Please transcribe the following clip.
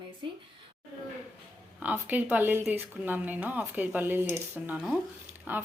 అనేసి half KG పల్లీలు తీసుకున్నాను నేను. హాఫ్ కేజీ పల్లీలు చేస్తున్నాను. హాఫ్.